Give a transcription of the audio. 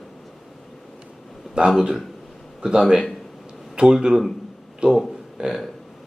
나무들, 그 다음에 돌들은 또.